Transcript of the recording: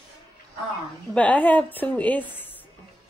But I have two. It's